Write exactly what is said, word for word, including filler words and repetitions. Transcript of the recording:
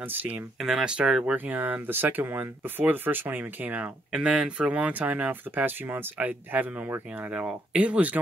On Steam, and then I started working on the second one before the first one even came out. And then for a long time now, for the past few months, I haven't been working on it at all. It was going